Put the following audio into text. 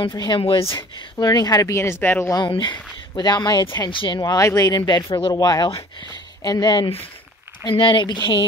For him was learning how to be in his bed alone without my attention while I laid in bed for a little while. And then it became